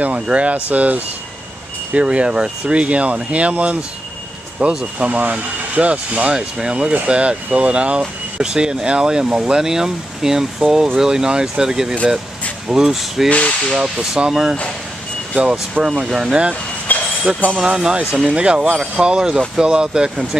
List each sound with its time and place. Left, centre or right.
0.0 s speech: right; by 13.3 s centre
13.3 s speech: left
13.7 s speech: centre
16.9 s a sound: left
17.6 s speech: centre